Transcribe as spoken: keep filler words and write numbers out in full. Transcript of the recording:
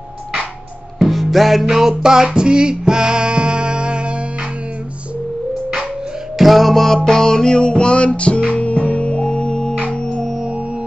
That nobody has. Come up on you one, two.